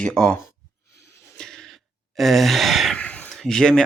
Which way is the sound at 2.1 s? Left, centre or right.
Centre.